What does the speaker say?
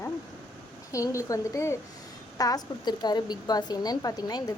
எங்களுக்கு வந்துட்டு டாஸ்க் கொடுத்துருக்காரு பிக் பாஸ். என்னன்னு பார்த்தீங்கன்னா, இந்த